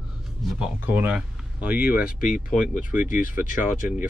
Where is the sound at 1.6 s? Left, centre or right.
Right.